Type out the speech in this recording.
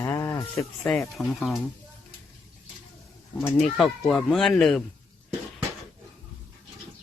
แซ่บๆหอมๆวันนี้เข้าครัวเหมือนเดิม